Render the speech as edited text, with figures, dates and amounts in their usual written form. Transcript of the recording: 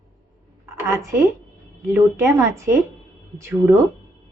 আছে লোটে মাছের ঝুড়ো।